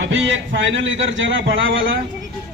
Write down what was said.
अभी एक फाइनल इधर चला बड़ा वाला।